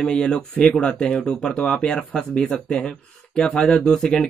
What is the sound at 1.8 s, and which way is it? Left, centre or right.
Speech, centre.